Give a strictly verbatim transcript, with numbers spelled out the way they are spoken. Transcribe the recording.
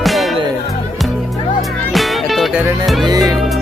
এত ট্রেনের ভিড়।